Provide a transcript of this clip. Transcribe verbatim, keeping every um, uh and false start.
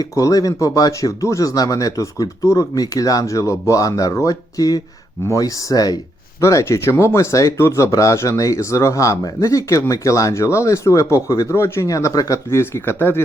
Коли він побачив дуже знамениту скульптуру Мікеланджело Буонарроті «Мойсей». До речі, чому Мойсей тут зображений з рогами? Не тільки в Мікеланджело, але й всю епоху Відродження, наприклад, в Львівській катедрі.